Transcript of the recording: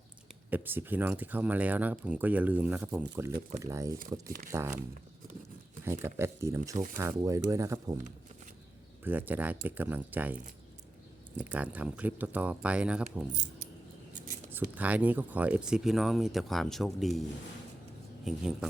FC พี่น้องที่เข้ามาแล้วนะครับผมก็อย่าลืมนะครับผมกด love กดไลค์กดติดตาม ให้กับแอดตีนำโชคพารวยด้วยนะครับผม เพื่อจะได้เป็นกำลังใจ ในการทำคลิปต่อๆไปนะครับผม สุดท้ายนี้ก็ขอ FC พี่น้องมีแต่ความโชคดี เฮงๆ